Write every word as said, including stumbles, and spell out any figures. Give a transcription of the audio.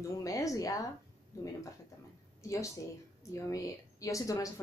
D'un mes ja dominen perfectament. Jo sí, jo, mi, jo si tornés a fer.